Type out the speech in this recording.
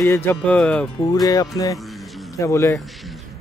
ये जब पूरे अपने क्या बोले।